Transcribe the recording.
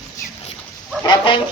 ప్రపంచ.